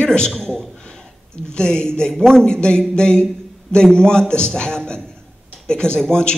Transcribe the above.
Theater school, they warn you, they want this to happen because they want you.